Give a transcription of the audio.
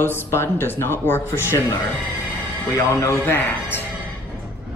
Button does not work for Schindler. We all know that.